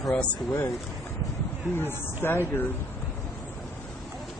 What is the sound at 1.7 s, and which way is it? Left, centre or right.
Speech, left.